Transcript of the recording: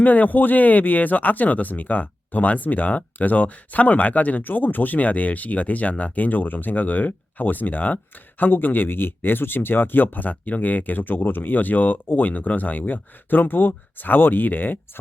반면에 호재에 비해서 악재는 어떻습니까? 더 많습니다. 그래서 3월 말까지는 조금 조심해야 될 시기가 되지 않나 개인적으로 좀 생각을 하고 있습니다. 한국 경제 위기, 내수 침체와 기업 파산 이런 게 계속적으로 좀 이어져 오고 있는 그런 상황이고요. 트럼프 4월 2일에